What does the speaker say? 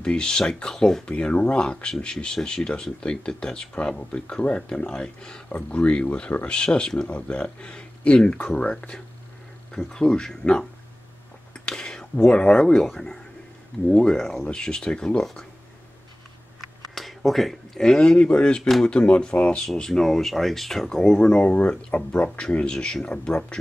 Be Cyclopean rocks, and she says she doesn't think that that's probably correct, and I agree with her assessment of that incorrect conclusion. Now, what are we looking at? Well, let's just take a look. Okay, anybody that's been with the mud fossils knows I took over and over abrupt transition, abrupt.